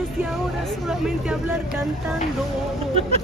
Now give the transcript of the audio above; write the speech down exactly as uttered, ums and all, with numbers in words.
Desde ahora solamente hablar cantando.